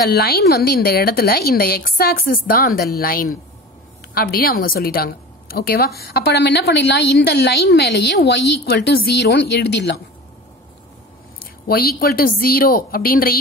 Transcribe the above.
Line வந்து இந்த இடத்துல இந்த எக்ஸ் ஆக்சிஸ் தான் அந்த லைன் அப்படின்னு அவங்க சொல்லிட்டாங்க. ஓகேவா? அப்ப நம்ம என்ன பண்ணிடலாம், இந்த லைன் மேலேயே y equal to 0ன்னு எழுதிடலாம். Y equal to 0 அப்படின்ற.